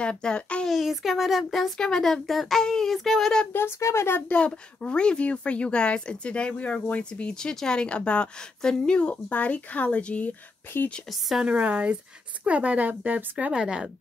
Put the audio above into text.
Dub dub, hey, scrub it up dub, scrub it up dub, hey, scrub it up dub, scrub it up dub review for you guys. And today we are going to be chit-chatting about the new Bodycology Peach Sunrise Scrub It Up Dub, Scrub It Up.